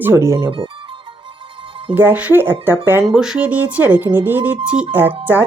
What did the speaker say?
ঝরিয়ে নেব। গ্যাসে একটা প্যান বসিয়ে দিয়েছি আর এখানে দিয়ে দিচ্ছি 1 চা